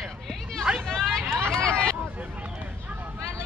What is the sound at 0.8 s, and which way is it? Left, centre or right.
Hubbub, centre.